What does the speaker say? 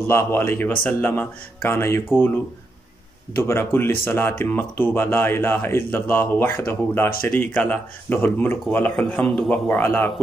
الله عليه وسلم كان يقول دبر كل صلاة مكتوبة: لا إله إلا الله وحده لا شريك له، له الملك وله الحمد وهو على۔